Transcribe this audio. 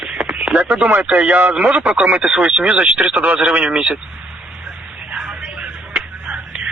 Як ви думаєте, я зможу прокормити свою сім'ю за 420 гривень в місяць?